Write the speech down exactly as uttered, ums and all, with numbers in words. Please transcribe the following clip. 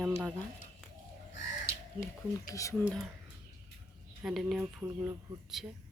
বাগান দেখুন কি সুন্দর অ্যাডেনিয়াম ফুলগুলো ফুটছে।